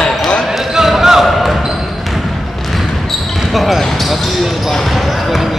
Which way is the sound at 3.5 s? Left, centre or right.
Centre.